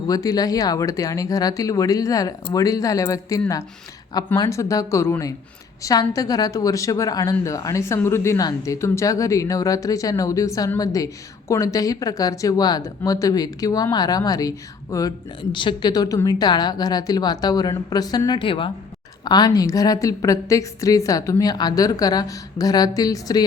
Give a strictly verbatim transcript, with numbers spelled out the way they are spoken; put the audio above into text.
भगवतीलाही आवडते आणि घरातील वडील झा वडील झाल्या व्यक्तींना अपमानसुद्धा करू नये. शांत घरात वर्षभर आनंद आणि समृद्धी नांदते. तुमच्या घरी नवरात्रीच्या नऊ दिवसांमध्ये कोणत्याही प्रकारचे वाद, मतभेद किंवा मारामारी शक्यतो तुम्ही टाळा. घरातील वातावरण प्रसन्न ठेवा आणि घरातील प्रत्येक स्त्रीचा तुम्ही आदर करा. घरातील स्त्री.